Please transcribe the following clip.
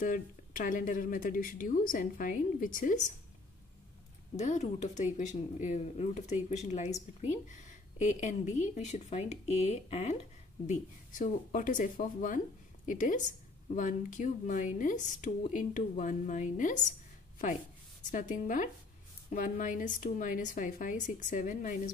The trial and error method you should use and find which is the root of the equation. Root of the equation lies between a and b. We should find a and b. So what is f of 1? It is 1 cube minus 2 into 1 minus 5. It's nothing but 1 minus 2 minus 5, 5, 6, 7 minus